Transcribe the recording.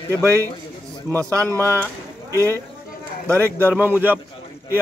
કે ભાઈ સ્મશાનમાં એ દરેક ધર્મ મુજબ એ.